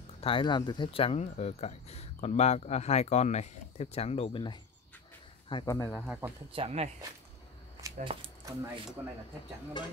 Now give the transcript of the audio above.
Thái làm từ thép trắng ở cạnh. Còn hai con này thép trắng đầu bên này. Hai con này là hai con thép trắng này. Đây, con này với con này là thép trắng các bác.